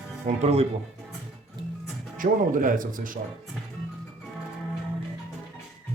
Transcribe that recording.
Вон прилипло. Чого воно ударяється в цей шар?